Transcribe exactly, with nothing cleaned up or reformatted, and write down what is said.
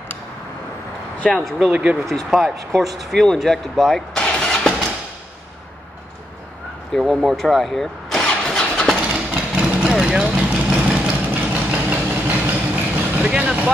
Sounds really good with these pipes. Of course, it's a fuel-injected bike. Here, one more try here. There we go. But again, this bike